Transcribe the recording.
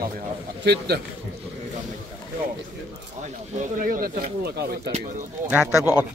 Sitten. Näyttääkö.